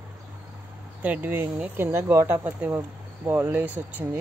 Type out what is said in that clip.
Thread weaving, కింద గోటాపత్తి Lay's వచ్చింది.